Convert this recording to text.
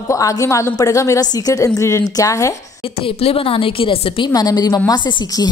आपको आगे मालूम पड़ेगा मेरा सीक्रेट इंग्रेडिएंट क्या है। ये थेपले बनाने की रेसिपी मैंने मेरी मम्मा से सीखी है।